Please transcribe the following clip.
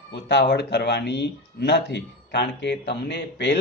ઉતાવળ કરવાની નથી, કારણ કે તમને પહેલા.